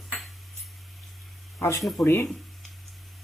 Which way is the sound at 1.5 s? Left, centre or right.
Left.